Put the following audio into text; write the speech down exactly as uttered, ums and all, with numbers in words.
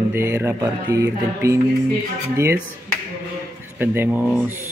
Prender a partir del pin diez. Prendemos.